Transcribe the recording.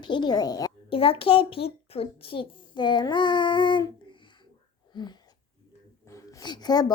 필요해요. 이렇게 빗 붙이으면 그.